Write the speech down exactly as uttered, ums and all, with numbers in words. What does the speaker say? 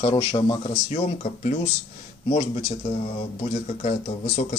Хорошая макросъемка, плюс, может быть, это будет какая-то высокая.